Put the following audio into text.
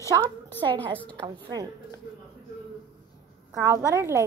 Short side has to come front. Cover it like.